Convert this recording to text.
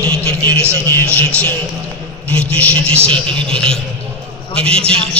Турнира «Синий Джексон» 2010 года. Победитель.